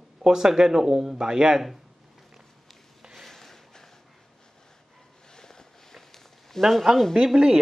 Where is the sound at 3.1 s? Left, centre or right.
Centre.